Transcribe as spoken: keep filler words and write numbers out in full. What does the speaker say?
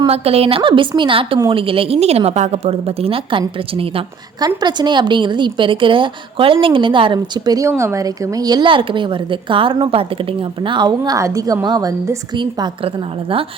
மக்களே, நம்ம பிஸ்மி நாட்டு மூலிகையில் இன்றைக்கி நம்ம பார்க்க போகிறது பார்த்திங்கன்னா கண் பிரச்சனை தான். கண் பிரச்சனை அப்படிங்கிறது இப்போ இருக்கிற குழந்தைங்கலேருந்து ஆரம்பித்து பெரியவங்க வரைக்குமே எல்லாருக்குமே வருது. காரணம் பார்த்துக்கிட்டிங்க அப்படின்னா அவங்க அதிகமாக வந்து ஸ்க்ரீன் பார்க்குறதுனால தான்.